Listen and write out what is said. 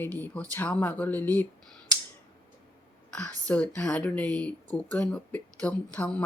ดีพอเช้ามาก็เลยรีบ search หาดูใน Google ว่าต้องทั้ง